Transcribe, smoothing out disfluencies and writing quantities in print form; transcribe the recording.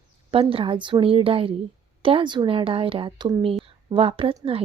15. जुनी डायरी. त्या जुन्या डायऱ्या तुम्ही वापरत नाही.